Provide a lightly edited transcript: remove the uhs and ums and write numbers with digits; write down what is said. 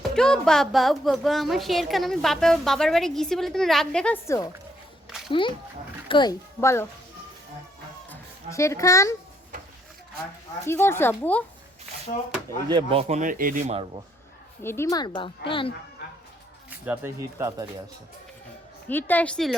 তো বাবা বাবা, আমার শের খান, আমি বাবার বাড়ি গেছি বলে তুমি রাগ দেখাচ্ছ? কই বলো শের খান, কি করছো আব্বু? এই যে বকনের এডি মারবো। এডি মারবা কেন? যাতে হিট তাড়াতাড়ি আসে। হিটটা এসেছিল।